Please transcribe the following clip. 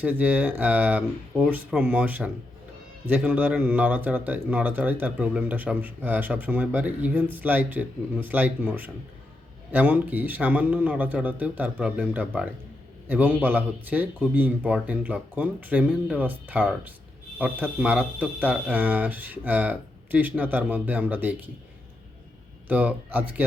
যে ওর্স from motion, যে কোনো ধরনের নড়াচড়াই তার প্রবলেমটা সবসময় বাড়ে। Even slight motion, এমনকি সামান্য নড়াচড়াতেও তার প্রবলেমটা বাড়ে। এবং বলা হচ্ছে খুবই ইম্পর্টেন্ট লক্ষণ ট্রেমেন্ডাস থার্স্ট, অর্থাৎ মারাত্মক তার তৃষ্ণা তার মধ্যে আমরা দেখি। তো আজকে।